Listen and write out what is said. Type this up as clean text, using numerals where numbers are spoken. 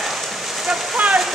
Got 5.